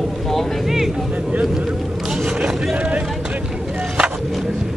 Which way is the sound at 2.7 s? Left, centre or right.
Right.